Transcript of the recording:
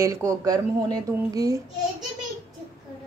तेल को गर्म होने दूंगी।